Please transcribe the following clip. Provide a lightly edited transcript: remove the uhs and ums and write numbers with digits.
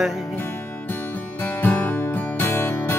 ย